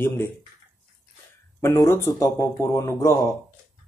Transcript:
Diem deh. Menurut Sutopo Purwo Nugroho.